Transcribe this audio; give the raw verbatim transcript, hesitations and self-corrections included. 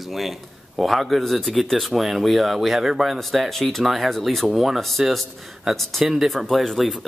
Win. Well, how good is it to get this win? We uh, we have everybody on the stat sheet tonight has at least one assist. That's ten different players with